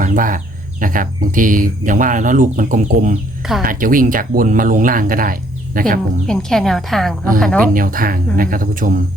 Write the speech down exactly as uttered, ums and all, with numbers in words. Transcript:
มาณว่านะครับบางทีอย่างว่าเนาะลูกมันกลม ค่ะ ๆ อาจจะวิ่งจากบนมาลงล่างก็ได้นะ เป็น ครับผม เป็นแค่แนวทางเนาะค่ะเนาะ เป็นแนวทางนะครับท่านผู้ชม